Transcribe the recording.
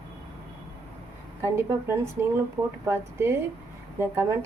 கண்டிப்பாக ஃப்ரெண்ட்ஸ் நீங்களும் போட்டு பார்த்துட்டு எனக்கு கமெண்ட்.